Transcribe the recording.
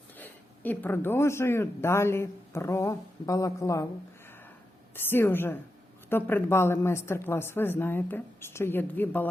І продовжую далі про балаклаву. Всі вже, хто придбали майстер-клас, ви знаєте, що є дві балаклави.